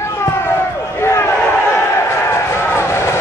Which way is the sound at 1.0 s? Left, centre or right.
Left.